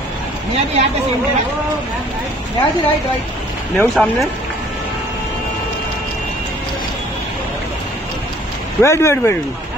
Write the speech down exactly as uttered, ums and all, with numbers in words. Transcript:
Neha जी यहाँ पे centre. Neha ji right right. Nehu सामने। Wait wait wait.